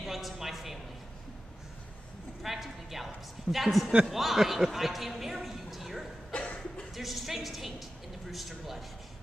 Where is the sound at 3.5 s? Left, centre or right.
Centre.